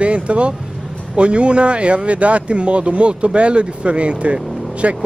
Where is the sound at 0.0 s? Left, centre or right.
Right.